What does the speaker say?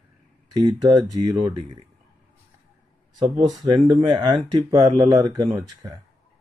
Theta 0 degree. Suppose ரெண்டுமே anti பேரலாக இருக்குன்னு வச்சுக்க.